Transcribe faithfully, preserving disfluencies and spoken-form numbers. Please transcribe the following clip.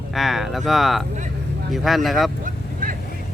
อ่าแล้วก็ อีกท่านนะครับ